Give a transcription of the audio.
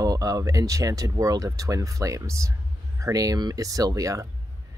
Of Enchanted World of Twin Flames. Her name is Sylvia.